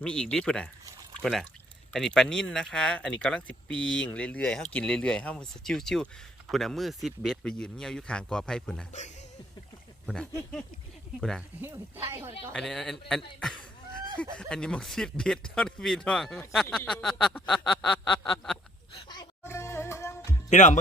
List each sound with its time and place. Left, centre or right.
0.0 s speech: centre
10.1 s speech: centre
11.6 s speech: centre
12.5 s speech: centre
18.2 s quack: centre
18.9 s music: centre
20.5 s speech: left